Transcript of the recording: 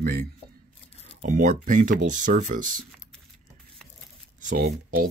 Me a more paintable surface. So all